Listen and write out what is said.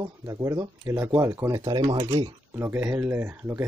¿De acuerdo? En la cual conectaremos aquí lo que es